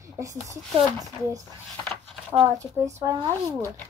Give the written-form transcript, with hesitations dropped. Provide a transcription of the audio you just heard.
Eu assisti todos desses. Ó, tipo, eles falam na lua.